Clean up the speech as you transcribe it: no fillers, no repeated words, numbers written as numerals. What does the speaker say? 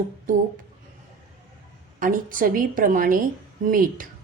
तूप आणि चवीप्रमाणे मीठ.